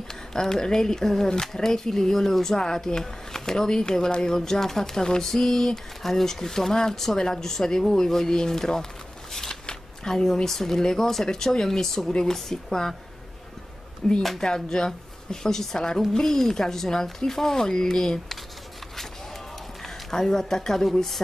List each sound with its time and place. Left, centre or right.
0.1 s speech: centre
9.3 s scissors: centre
9.7 s speech: centre
12.1 s a woman's voice: left
12.4 s speech: centre
14.0 s speech: centre
19.8 s speech: centre